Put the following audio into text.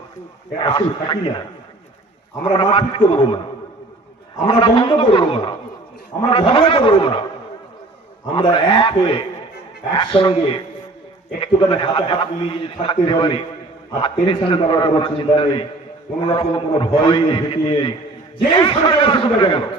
আসুন থাকি না, আমরা মারপিট করবো না, আমরা বন্ধ করবো না, আমরা ঝগড়া করবো না, আমরা এক হয়ে একসঙ্গে একটুখানি হাতে হাত মিলিয়ে যদি থাকতে পারি, আর টেনশন করার কোনো চিন্তা নেই, কোন রকম কোনো ভয় নেই, ভীতি নেই। যেই সরকার আসুক না কেন।